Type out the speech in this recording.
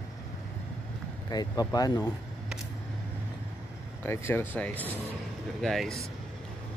Kahit papano ka-exercise guys.